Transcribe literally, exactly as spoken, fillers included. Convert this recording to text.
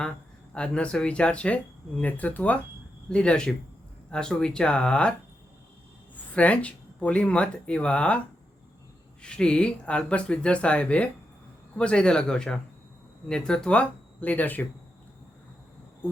આજનો સુવિચાર છે નેતૃત્વ, લીડરશીપ. આ સુવિચાર ફ્રેન્ચ પોલીમથ એવા શ્રી આલ્બર્ટ સ્વિટ્ઝર સાહેબે ખૂબ જ રીતે લખ્યો છે. નેતૃત્વ, લીડરશીપ.